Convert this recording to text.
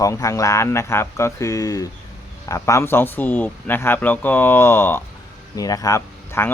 ของทางร้านนะครับก็คือ ปั๊ม2สูบนะครับ แล้วก็ นี่นะครับถัง